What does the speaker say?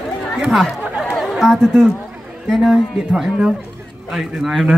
Tiếp hả? À từ từ. Đen ơi, điện thoại em đâu? Đây, điện thoại em đây.